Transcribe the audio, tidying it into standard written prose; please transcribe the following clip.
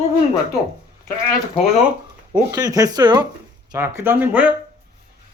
또 부는 거야, 또. 계속 부어서 오케이, 됐어요. 자, 그 다음에 뭐예요?